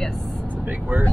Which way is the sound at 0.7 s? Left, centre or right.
Right.